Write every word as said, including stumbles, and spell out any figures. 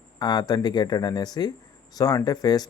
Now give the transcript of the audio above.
Authenticated అనేసి. So అంటే face.